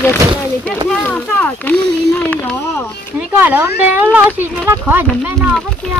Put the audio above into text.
Giờ cái này thì sao cho nên đi này rồi. Cái coi là ông đây nó lo gì nó khỏi thì mẹ nó không chia.